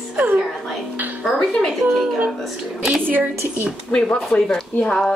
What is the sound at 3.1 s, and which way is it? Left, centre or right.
Speech, right.